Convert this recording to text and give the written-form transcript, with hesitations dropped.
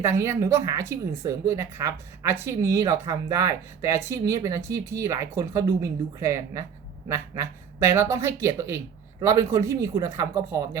ดังนี้หนูต้องหาอาชีพอื่นเสริมด้วยนะครับ อาชีพนี้เราทำได้ แต่อาชีพนี้เป็นอาชีพที่หลายคนเขาดูหมิ่นดูแคลนนะ แต่เราต้องให้เกียรติตัวเอง เราเป็นคนที่มีคุณธรรมก็พอ